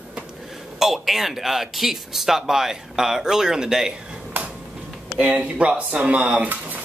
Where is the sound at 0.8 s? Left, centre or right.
Centre.